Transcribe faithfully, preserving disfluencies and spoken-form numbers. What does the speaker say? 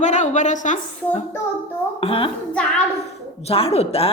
उभा राहा, उभा राहा, सांग. छोटो होतो. हा? जाड होतो. झाड होता.